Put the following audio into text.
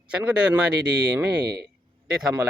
ฉันก็เดินมาดีๆ ไม่ได้ทำอะไร